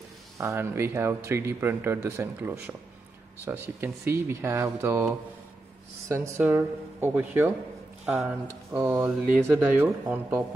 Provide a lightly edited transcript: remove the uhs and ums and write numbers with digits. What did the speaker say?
and we have 3D printed this enclosure. So as you can see, we have the sensor over here and a laser diode on top.